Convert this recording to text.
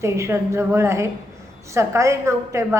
स्टेशनजवळ आहे. सकाळी 9 ते 12.